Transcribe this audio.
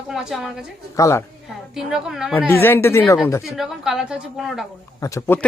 রকম আছে আমার কাছে। কালার? হ্যাঁ, তিন রকম না, মানে ডিজাইনটা তিন রকম থাকছে। তিন রকম কালার থাকছে 15টা করে। আচ্ছা, প্রত্যেক।